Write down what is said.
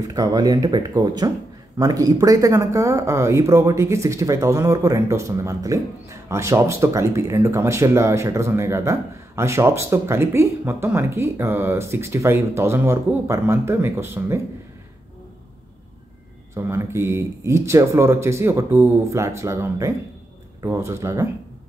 Lift కావాలి అంటే పెట్టుకోవచ్చు. మనకి ఇప్పుడైతే కనుక ఈ ప్రాపర్టీకి 65,000 వరకు రెంట్ వస్తుంది మంత్లీ. ఆ షాప్స్తో కలిపి, రెండు కమర్షియల్ షట్టర్స్ ఉన్నాయి కదా, ఆ షాప్స్తో కలిపి మొత్తం మనకి 65,000 వరకు పర్ మంత్ మీకు వస్తుంది. సో మనకి ఈచ్ ఫ్లోర్ వచ్చేసి ఒక 2 ఫ్లాట్స్ లాగా ఉంటాయి, 2 హౌసెస్ లాగా.